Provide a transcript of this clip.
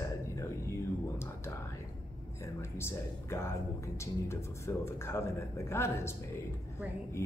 You know, you will not die. And like you said, God will continue to fulfill the covenant that God has made. Right.